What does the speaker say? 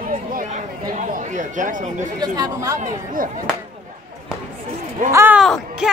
Yeah, Jackson on this one too. Just have them out there. Yeah. Oh, God.